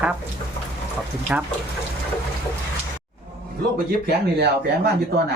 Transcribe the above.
ครับ ขอบคุณครับ ลงไปหยิบแผงนี่แล้วแผงว่างอยู่ตัวหนา